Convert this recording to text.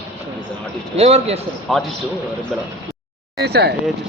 Artist. ఏ work చేస్తారు? Artist రెబ్బెల. Sir.